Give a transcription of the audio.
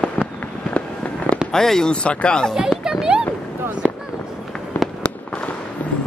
Ahí hay un sacado. ¿Y ahí también? ¿Dónde?